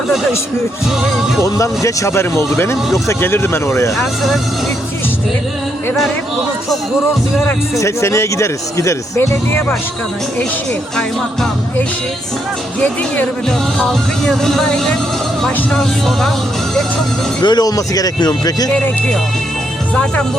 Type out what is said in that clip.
Orada da jüriydim. Ondan geç haberim oldu benim. Yoksa gelirdim ben oraya. Ben sana müthişti. Ve ben hep bunu çok gurur duyarak söylüyorum. Seneye gideriz, gideriz. Belediye başkanı, eşi, kaymakam, eşi 7/24 halkın yanındaydı. Baştan sona ve çok müthiş Böyle olması gerekmiyor mu peki? gerekiyor. Zaten bu